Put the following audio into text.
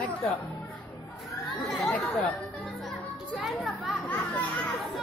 Naik teu? Naik teu?